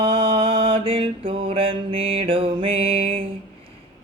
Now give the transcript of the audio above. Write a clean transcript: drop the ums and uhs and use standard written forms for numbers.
തുറന്നിടുമേ.